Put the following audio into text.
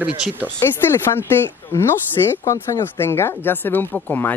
Bichitos. Este elefante, no sé cuántos años tenga, ya se ve un poco mayor.